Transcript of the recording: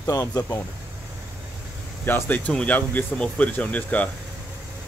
Thumbs up on it. Y'all stay tuned. Y'all gonna get some more footage on this car.